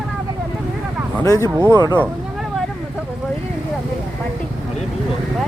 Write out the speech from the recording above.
എന്റെ വീടതാ. അവിടെ ചേച്ചി പോവാ കേട്ടോ. കുഞ്ഞുങ്ങൾ പോലും സ്വൈര്യം എനിക്ക് തന്നില്ല. പട്ടി.